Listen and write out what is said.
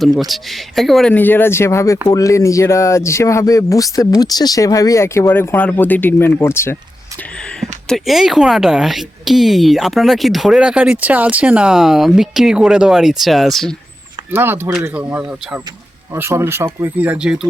করছে। একেবারে নিজেরা যেভাবে করলে, নিজেরা যেভাবে বুঝছে সেভাবেই একেবারে ঘোড়ার প্রতি ট্রিটমেন্ট করছে। তো এই ঘোড়াটা কি আপনারা কি ধরে রাখার ইচ্ছা আছে না বিক্রি করে দেওয়ার ইচ্ছা আছে? না না, ধরে রেখে আমরা ছাড়বো না। আমরা সব মিলে শখ করে কি যেহেতু।